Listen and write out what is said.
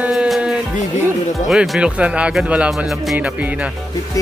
Bibingo na ba? Uy, binuksan agad, wala man lang pina-pina.